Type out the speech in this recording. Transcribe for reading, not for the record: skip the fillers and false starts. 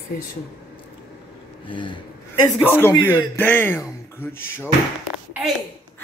Official. Yeah. It's gonna be a damn good show. Hey.